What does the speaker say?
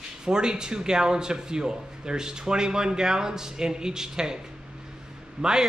42 gallons of fuel. There's 21 gallons in each tank. My